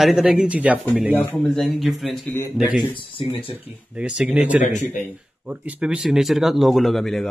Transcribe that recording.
सारी तरह की चीजें आपको मिलेंगी। आपको मिल जाएंगी गिफ्ट रेंज के लिए। देखिए सिग्नेचर की, देखिए सिग्नेचर की है, और इस पे भी सिग्नेचर का लोगो लगा मिलेगा।